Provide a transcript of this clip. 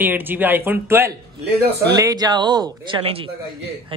8 GB iPhone 12 ले जाओ sir, ले जाओ। चलें जी। लगाइए।